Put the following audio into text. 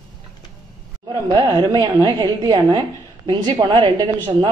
ரொம்ப ரொம்ப அருமையான ஹெல்த்தியான, மிஞ்சி போனால் 2 நிமிஷம் தான்.